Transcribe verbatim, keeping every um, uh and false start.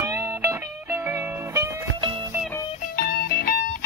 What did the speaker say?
(no speech)